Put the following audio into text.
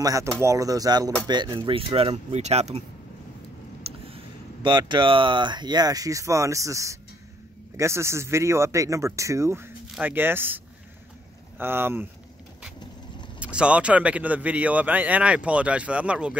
I might have to waller those out a little bit and rethread them, retap them. But yeah, she's fun. This is, I guess this is video update number 2, I guess. So I'll try to make another video of it, and I apologize for that. I'm not real good.